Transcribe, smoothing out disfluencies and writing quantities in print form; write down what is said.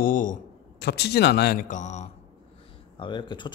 겹치진 않아야 하니까. 아, 왜 이렇게 초점.